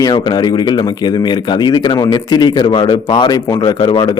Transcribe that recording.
அனீமியாவுக்கான அறிகுறிகள் நமக்கு எதுவுமே இருக்காது. இதுக்கு நம்ம நெத்திலி கருவாடு, பாறை போன்ற கருவாடுகள்.